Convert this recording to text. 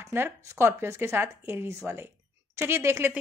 Partner Scorpios के साथ Aries वाले। चलिए देख लेते।